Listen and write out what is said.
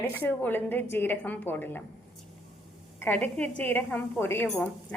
கடுகு, உளுந்து, ஜீரகம் போடலாம். கடுகு ஜீரகம் பொரியவும்.